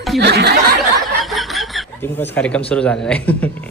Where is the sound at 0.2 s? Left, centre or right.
Right.